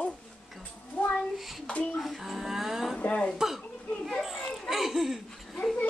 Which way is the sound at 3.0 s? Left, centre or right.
Left.